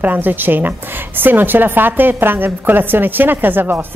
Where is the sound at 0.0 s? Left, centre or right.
Right.